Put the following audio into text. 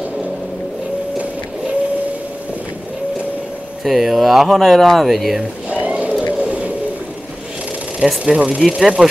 Ty jo, já ho nejde nevidím. Jestli ho vidíte,